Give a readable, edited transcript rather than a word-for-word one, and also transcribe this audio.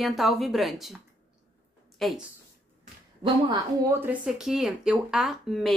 Oriental Vibrante. É isso. Vamos lá, um outro, esse aqui eu amei.